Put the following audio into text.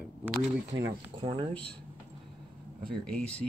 Really clean out the corners of your AC.